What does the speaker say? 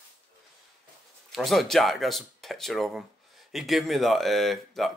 Well, it's not Jack, that's a picture of him. He gave me that.